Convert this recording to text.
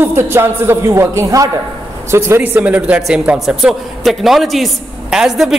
The chances of you working harder. So it's very similar to that same concept. So technologies as the